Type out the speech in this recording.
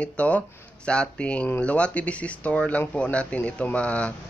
Ito sa ating Luwa TBC store lang po natin ito.